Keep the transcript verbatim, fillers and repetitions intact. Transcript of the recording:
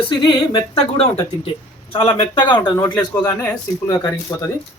ఇది మెత్తగా కూడా ఉంటుంది, తింటే చాలా మెత్తగా ఉంటుంది. నోట్లో వేసుకోగానే సింపుల్గా కరిగిపోతుంది.